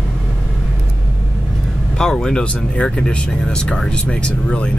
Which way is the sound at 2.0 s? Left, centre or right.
Centre.